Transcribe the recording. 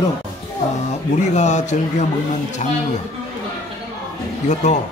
우리가 즐겨 먹는 장류, 이것도.